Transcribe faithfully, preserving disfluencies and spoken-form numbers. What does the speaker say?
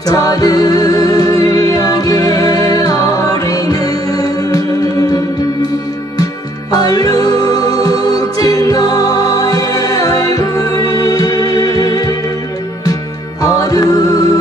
저들역의 어린은 얼룩진 너의 얼굴 어두.